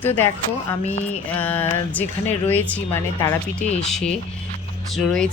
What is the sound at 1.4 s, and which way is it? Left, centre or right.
Speech, centre.